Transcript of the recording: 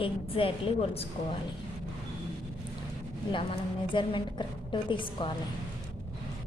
Exactly కొలుచుకోవాలి. ఇలా మనం measurement కరెక్ట్గా తీసుకోవాలి.